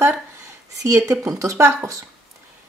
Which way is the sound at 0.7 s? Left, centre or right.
Right.